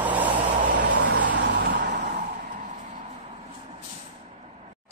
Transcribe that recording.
(no speech)